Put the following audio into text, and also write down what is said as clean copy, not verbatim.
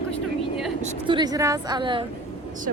Jakoś to minie. Już któryś raz, ale.